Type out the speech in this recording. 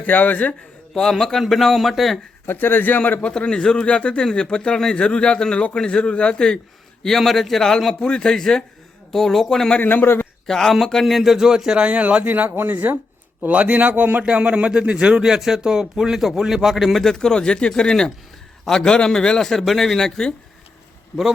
આવે છે. તો આ મકાન બનાવવા માટે અત્યારે જે અમારે પત્રની જરૂરિયાત હતી ને, તે પત્રની જરૂરિયાત અને લોખંડની જરૂરિયાત હતી એ અમારે અત્યારે હાલમાં પૂરી થઈ છે. તો લોકોને મારી નમ્ર કે આ મકાનની અંદર જો અત્યારે અહીંયા લાદી નાખવાની છે, તો લાદી નાખવા માટે અમારે મદદની જરૂરિયાત છે. તો ફૂલની પાકડી મદદ કરો, જેથી કરીને આ ઘર અમે વહેલાસર બનાવી નાખવી, બરોબર.